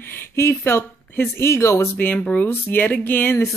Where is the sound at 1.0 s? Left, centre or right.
Left.